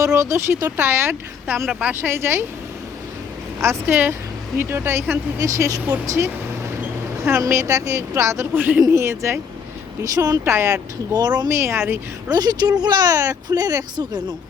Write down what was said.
রোদসী তো টায়ার্ড, তা আমরা বাসায় যাই। আজকে ভিডিওটা এখান থেকে শেষ করছি। হ্যাঁ, মেয়েটাকে একটু আদর করে নিয়ে যাই, ভীষণ টায়ার্ড গরমে। আর এই রশি চুলগুলা খুলে রাখছো কেন?